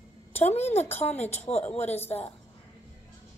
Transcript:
Tell me in the comments what is that.